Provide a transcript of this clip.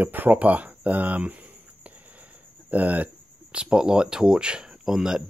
A proper spotlight torch on that.